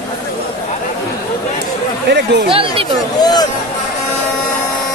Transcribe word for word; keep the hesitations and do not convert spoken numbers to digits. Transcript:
গোল দিব।